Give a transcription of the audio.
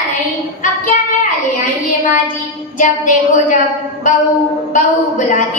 नहीं, अब क्या नया ले आई ये माँ जी, जब देखो जब बहू बहू बुलाती।